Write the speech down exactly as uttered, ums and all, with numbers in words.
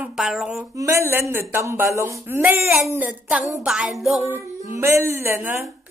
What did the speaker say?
Ballon. Melene tam ballon. Melene tang ballon. Melene.